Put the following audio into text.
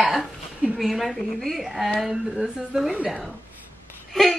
Yeah, me and my baby, and this is the window. Hey.